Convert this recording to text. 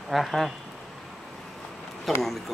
Ajá. Toma, mi.